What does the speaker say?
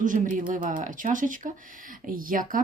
Дуже мрійлива чашечка, яка